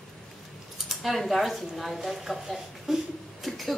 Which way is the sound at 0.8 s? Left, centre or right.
Centre.